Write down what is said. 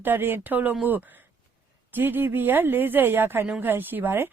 အသားတင်ထုတ်လုပ်မှု GDP ရဲ့40%ခန့်ရှိပါတယ်။